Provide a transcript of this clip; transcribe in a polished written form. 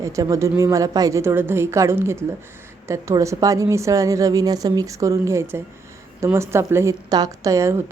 याच्यामधून मी मला पाहिजे तेवढं दही काढून घेतलं, त्यात थोडंसं पाणी मिसळ आणि रवीने असं मिक्स करून घ्यायचं आहे. तर मस्त आपलं हे ताक तयार होतं.